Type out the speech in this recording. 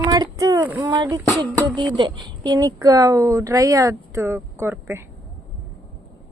ಮಡ್ತು ಮಡಿಚಿದ್ದು ಇನಿಕ್ ಅವು ಡ್ರೈ ಆತು ಕೊರ್ಪೆ.